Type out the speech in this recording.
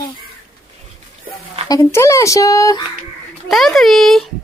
এখন চলে আসো তাড়াতাড়ি।